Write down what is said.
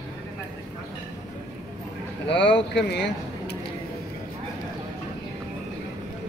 Hello, come in.